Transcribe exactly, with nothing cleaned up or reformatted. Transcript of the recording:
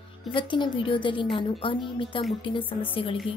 ಇವತ್ತಿನ ವಿಡಿಯೋದಲ್ಲಿ ನಾನು ಅನಿಯಮಿತ ಮುಟ್ಟಿನ ಸಮಸ್ಯೆಗಳಿಗೆ.